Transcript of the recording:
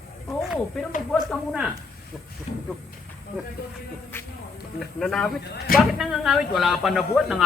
Oo, pero magbuhat ka muna. Nanawit. Bakit nangangawit? Wala pa nabuhat.